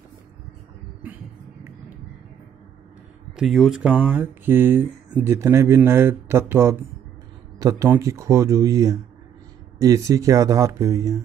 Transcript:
तो यूज कहाँ है कि जितने भी नए तत्वों की खोज हुई है इसी के आधार पे हुई है।